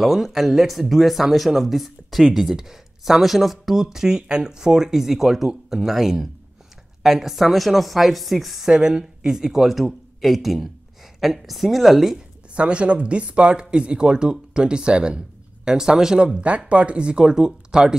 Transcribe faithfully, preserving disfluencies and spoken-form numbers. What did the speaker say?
Alone, and let's do a summation of these three digit. Summation of two, three and four is equal to nine, and summation of five, six, seven is equal to eighteen, and similarly summation of this part is equal to twenty-seven, and summation of that part is equal to thirty.